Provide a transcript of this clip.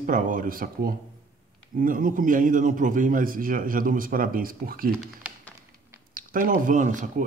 Pra Oreo, sacou? Não, não comi ainda, não provei, mas já dou meus parabéns, porque tá inovando, sacou?